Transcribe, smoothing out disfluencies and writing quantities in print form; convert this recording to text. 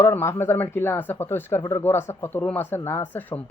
ঘরর মাপ মেজারমেন্ট কিলা আছে, কত স্কোয়ার ফুটর ঘর আছে, কত রুম আছে না আছে, সম্পূর্ণ।